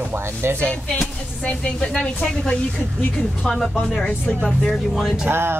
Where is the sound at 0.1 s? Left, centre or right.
Right.